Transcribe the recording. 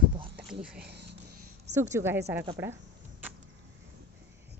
बहुत तकलीफ है। सूख चुका है सारा कपड़ा।